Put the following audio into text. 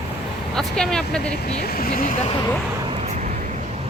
আজকে আমি আপনাদের একটি জিনিস দেখাবো।